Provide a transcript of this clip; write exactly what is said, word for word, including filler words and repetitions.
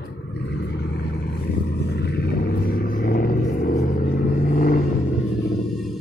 (no speech)